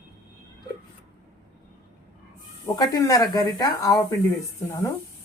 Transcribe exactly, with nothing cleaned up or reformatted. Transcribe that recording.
ఒకటిన్నర గరిట ఆవపిండి వేస్తున్నాను.